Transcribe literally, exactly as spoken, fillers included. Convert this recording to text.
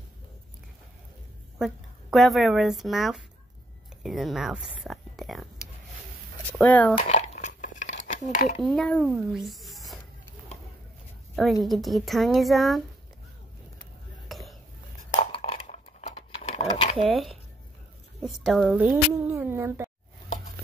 Look, grab over his mouth. His mouth side down. Well, I'm gonna get nose. Oh, you get your tongue is on. Okay. Okay. It's still leaning in the back.